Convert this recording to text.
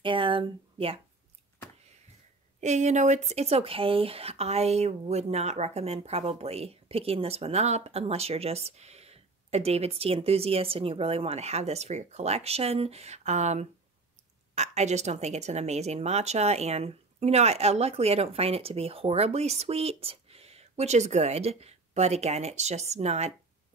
Yeah. You know, it's okay. I would not recommend probably picking this one up unless you're just a DavidsTea enthusiast and you really want to have this for your collection. I just don't think it's an amazing matcha. And, you know, luckily I don't find it to be horribly sweet, which is good. But again, it's just not.